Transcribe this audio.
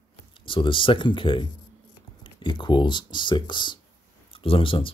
So the second k equals 6. Does that make sense?